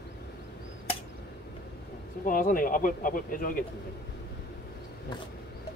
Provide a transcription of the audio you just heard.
쓰고 나서 내가 압을 빼줘야겠습니다.